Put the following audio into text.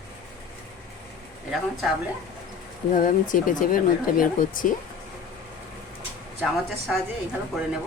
এরকম চাপলে এভাবে আমি চেপে চেপে নোদটা বের করছি। চামচের সাহায্যে এইভাবে করে নেব।